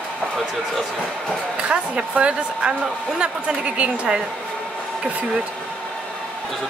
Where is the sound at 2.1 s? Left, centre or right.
Right.